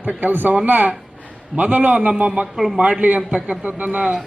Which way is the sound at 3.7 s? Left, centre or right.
Right.